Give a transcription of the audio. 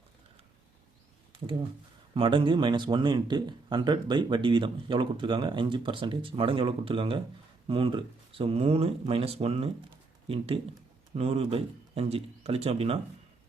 ஓகேவா? மடங்கு -1 into 100 by வட்டி வீதம் எவ்வளோ கொடுத்துருக்காங்க? 5%. மடங்கு எவ்வளோ கொடுத்துருக்காங்க? 3. So 3 minus 1 into 100 by 5 கழிச்சோம் அப்படின்னா.